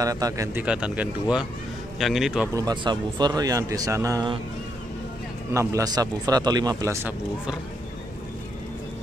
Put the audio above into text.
Kereta Gen 3 dan Gen 2. Yang ini 24 subwoofer, yang di sana 16 subwoofer atau 15 subwoofer.